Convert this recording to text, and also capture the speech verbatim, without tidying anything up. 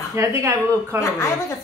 Yeah, I think I have a little cut over here. Yeah, I have like a.